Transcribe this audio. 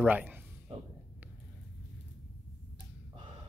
Right. Okay.